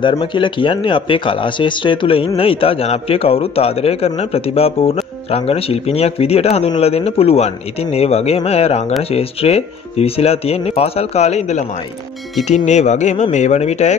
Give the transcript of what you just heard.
ධර්ම කියලා කියන්නේ අපේ කලා ක්ෂේත්‍රය තුල ඉන්න ඉතා ජනප්‍රිය කවුරුත් ආදරය කරන ප්‍රතිභාපූර්ණ රංගන ශිල්පිනියක් විදියට හඳුන්වලා දෙන්න පුළුවන්. ඉතින් ඒ වගේම ඇය රංගන ක්ෂේත්‍රයේ පිවිසලා තියෙන්නේ පාසල් කාලේ ඉඳලමයි. ඉතින් ඒ වගේම මේ වන විට ඇය